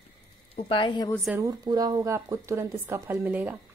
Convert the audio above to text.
उपाय है वो ज़रूर पूरा होगा, आपको तुरंत इसका फल मिलेगा।